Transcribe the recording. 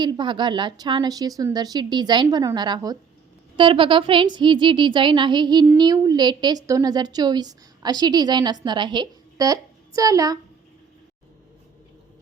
भागाला छान अशी सुंदरशी डिझाईन बनवणार आहोत. तर बघा फ्रेंड्स, ही जी डिझाईन आहे ही न्यू लेटेस्ट 2024 अशी डिझाईन असणार आहे. तर चला.